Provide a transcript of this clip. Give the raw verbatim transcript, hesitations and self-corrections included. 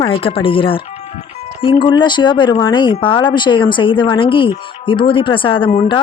அழைக்கப்படுகிறார். இங்குள்ள சிவபெருமானை பாலாபிஷேகம் செய்து வணங்கி விபூதி பிரசாதம் உண்டால்.